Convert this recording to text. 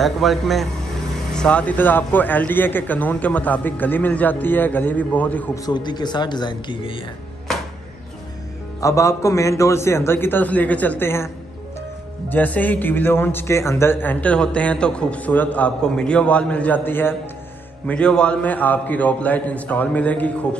Work में। साथ इधर आपको LDA के कानून के मुताबिक गली मिल जाती है। गली भी बहुत ही खूबसूरती के साथ डिज़ाइन की गई है। अब आपको मेन डोर से अंदर की तरफ लेकर चलते हैं। जैसे ही टीवी लॉन्च के अंदर एंटर होते हैं तो खूबसूरत आपको मीडिया वॉल मिल जाती है। मीडिया वॉल में आपकी रोप लाइट इंस्टॉल मिलेगी। खूब।